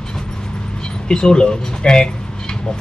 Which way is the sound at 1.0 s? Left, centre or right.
Centre.